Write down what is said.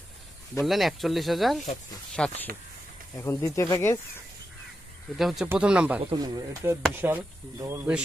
বললেন 41,700। এখন দ্বিতীয় প্যাকেজ, এটা হচ্ছে প্রথম নাম্বার। প্রথম নম্বর, এটা বিশাল ডবল।